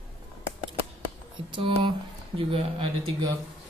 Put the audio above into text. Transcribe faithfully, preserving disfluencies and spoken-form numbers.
Itu juga ada tiga.